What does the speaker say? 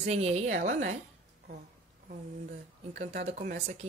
Desenhei ela, né? Ó, a onda encantada começa aqui.